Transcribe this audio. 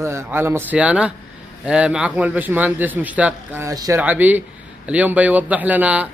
عالم الصيانة. معكم البشمهندس مشتاق الشرعبي. اليوم بيوضح لنا.